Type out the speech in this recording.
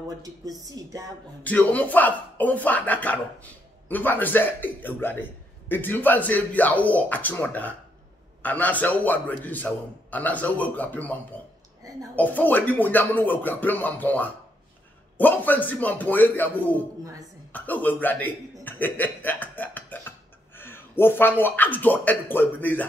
Wɔde kosii Dagon. Nti wɔfa adaka no, nfa no sɛ Awurade, nti nfa no sɛ ebi a wowɔ Akyemɔdan anaasɛ wowɔ Adoagyi Nsawam anaasɛ wowɔ Akuapem Mampɔn, ɔfa w'animonyam no wɔ Akuapem Mampɔn a, wɔmfa nsi Mampɔn area mu o. Wɔ Awurade, wɔfa no Asdod ɛde kɔ Ebenezer.